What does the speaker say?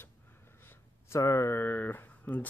So,